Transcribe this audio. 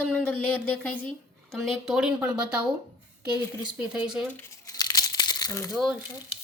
તમને અંદર લેયર દેખાય છે. તમને એક તોડીને પણ બતાવું કેવી ક્રિસ્પી થઈ છે. તમે જોવો છો.